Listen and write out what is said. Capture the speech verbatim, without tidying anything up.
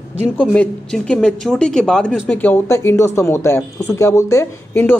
जिनको जिनके मैच्योरिटी के बाद भी उसमें क्या होता है, इंडोस्पर्म होता है, उसको क्या बोलते हैं, इंडो।